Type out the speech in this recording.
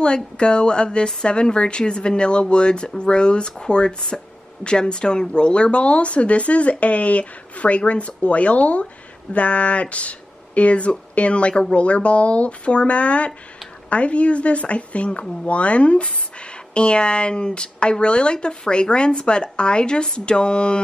Let go of this Seven Virtues Vanilla Woods Rose Quartz Gemstone Rollerball. So this is a fragrance oil that is in like a rollerball format. I've used this, I think, once, and I really like the fragrance, but I just don't